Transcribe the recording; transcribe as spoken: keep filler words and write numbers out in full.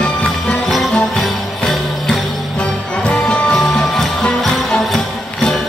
(no speech)